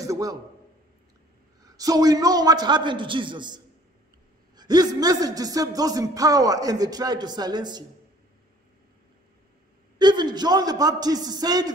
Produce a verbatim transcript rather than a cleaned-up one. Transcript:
The world. So we know what happened to Jesus. His message disturbed those in power and they tried to silence him. Even John the Baptist said.